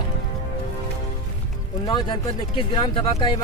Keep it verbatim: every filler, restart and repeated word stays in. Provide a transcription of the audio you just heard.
उन्नाव जनपद में इक्कीस ग्राम सभा का।